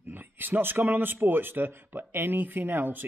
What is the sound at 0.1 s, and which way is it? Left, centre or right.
Speech, right.